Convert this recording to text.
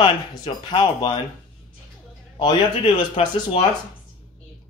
It's your power button. All you have to do is press this once.